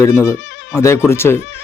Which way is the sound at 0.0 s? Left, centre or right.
Centre.